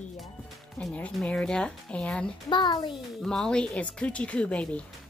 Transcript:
And there's Merida and Molly. Molly is Coochie Coo Baby.